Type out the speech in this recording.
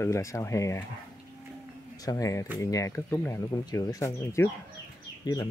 Tự là sau hè. Sau hè thì nhà cất lúc nào nó cũng chừa cái sân ở trước với là.